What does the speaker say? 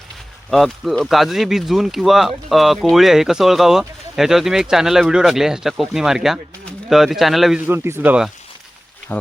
काजूची बीज जून किंवा कोवळी आहे हे कसं ओळखावं, ह्याच्यावरती मी एक चॅनलला व्हिडिओ टाकले, #कोकणी मार्क्या, तर ते चॅनलला व्हिजिट करून ती सुद्धा बघा.